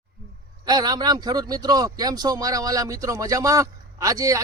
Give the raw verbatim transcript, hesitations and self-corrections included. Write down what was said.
એ રામ રામ ખેડૂત મિત્રો, કેમ છો મારા વાલા મિત્રો, મજામાં? આજે.